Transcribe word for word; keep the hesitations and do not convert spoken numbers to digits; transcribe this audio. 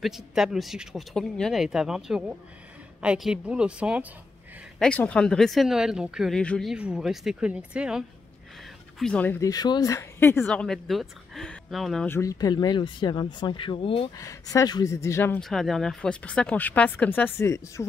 Petite table aussi que je trouve trop mignonne, elle est à vingt euros avec les boules au centre. Là, ils sont en train de dresser Noël, donc euh, les jolis, vous restez connectés. Hein. Du coup, ils enlèvent des choses et ils en remettent d'autres. Là, on a un joli pêle-mêle aussi à vingt-cinq euros. Ça, je vous les ai déjà montrés la dernière fois. C'est pour ça, quand je passe comme ça, c'est souvent